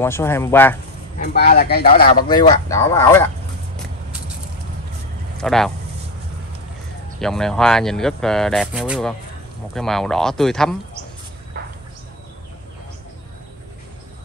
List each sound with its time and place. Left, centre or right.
0.0 s speech: centre
1.2 s speech: left
2.2 s speech: centre
5.4 s speech: centre
7.2 s speech: centre
11.6 s bird: right